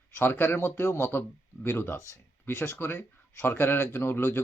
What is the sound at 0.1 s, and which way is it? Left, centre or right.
Speech, left.